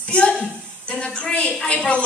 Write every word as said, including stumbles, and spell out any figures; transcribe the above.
Sputin than the grey.